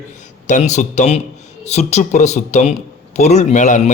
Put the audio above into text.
தன் சுத்தம், சுற்றுப்புற சுத்தம், பொருள் மேலாண்மை.